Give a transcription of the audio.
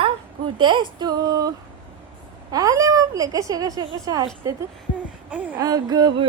कुठे आहेस तू? आले बापले, कसे कसे कसे हसते तू? अगं.